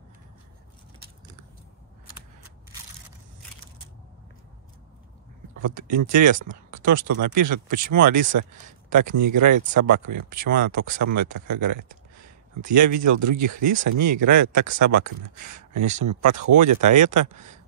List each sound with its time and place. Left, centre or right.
6.9 s speech: right
17.3 s speech: centre